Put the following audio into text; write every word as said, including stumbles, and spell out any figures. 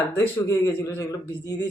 অর্ধেক শুকিয়ে গেছিলো, সেগুলো ভিজিয়ে দিয়ে।